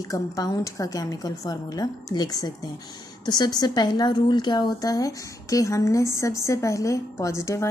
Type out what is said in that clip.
Compound का chemical formula लिख सकते हैं। तो सबसे पहला रूल क्या होता है कि हमने सबसे पहले पॉजिटिव।